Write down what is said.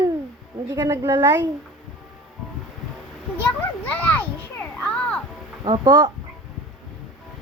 Hindi ka naglalay. Hindi ako naglalay. Sure. Oh. Opo.